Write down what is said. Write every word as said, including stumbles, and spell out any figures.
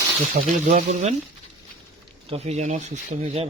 তো সকলে দোয়া করবেন টফি যেন সুস্থ হয়ে যায়।